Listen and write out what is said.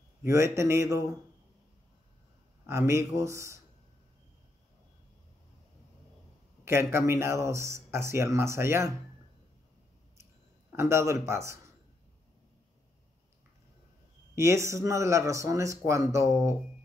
Yo he tenido amigos que han caminado hacia el más allá, han dado el paso. Y es una de las razones cuando